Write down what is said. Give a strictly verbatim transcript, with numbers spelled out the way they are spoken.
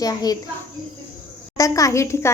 आहेत. आता काही ठिकाणी.